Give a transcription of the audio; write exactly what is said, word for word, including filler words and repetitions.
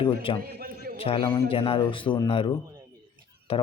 వచ్చాం. చాలా మంది జనాలు వస్తూ ఉన్నారు.